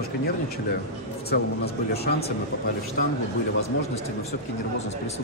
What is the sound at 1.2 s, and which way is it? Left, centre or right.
A man's voice, left.